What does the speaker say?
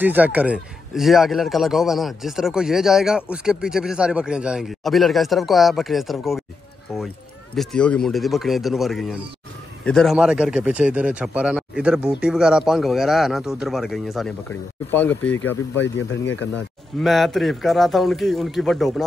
चीज चेक करें, ये आगे लड़का लगा हुआ है ना, जिस तरफ को ये जाएगा उसके पीछे पीछे सारी बकरियां जाएंगी। अभी लड़का इस तरफ को आया, बकरियां इस तरफ को होगी। ओए बिस्ती होगी मुंडे की, बकरियां इधर भर गई। इधर हमारे घर के पीछे इधर छप्पर है ना, इधर बूटी वगैरह भंग वगैरह है ना, तो उधर भर गई हैं सारी बकरियां। भंग पी के अभी भाई दियां फिरनियां करना। मैं तारीफ कर रहा था उनकी, उनकी वड्डो बना।